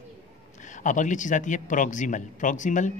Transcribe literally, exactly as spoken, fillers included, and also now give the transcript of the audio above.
अब अगली चीज़ आती है प्रॉक्सिमल। प्रॉक्सिमल।